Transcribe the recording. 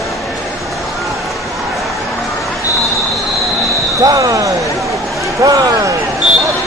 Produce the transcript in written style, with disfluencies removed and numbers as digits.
Time! Time!